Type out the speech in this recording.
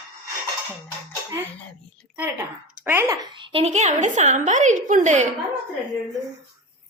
തരട്ടാ? വേണ്ട, എനിക്ക് അവിടെ സാമ്പാർ ഇരിപ്പുണ്ട്. സാമ്പാർ മാത്രമല്ലേ ഉള്ളൂ.